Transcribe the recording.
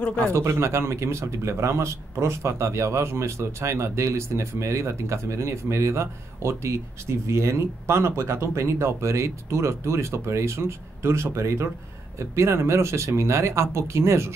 Αυτό πρέπει να κάνουμε και εμείς από την πλευρά μας. Πρόσφατα διαβάζουμε στο China Daily, στην εφημερίδα, την καθημερινή εφημερίδα, ότι στη Βιέννη πάνω από 150 tourist operator πήραν μέρος σε σεμινάρια από Κινέζους.